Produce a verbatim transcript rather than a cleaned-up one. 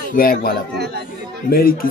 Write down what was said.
সোয়াগওয়ালা পুরো। মেরি।